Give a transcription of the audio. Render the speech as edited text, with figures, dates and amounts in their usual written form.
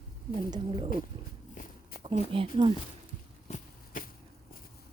Bandang loob. Kung meron.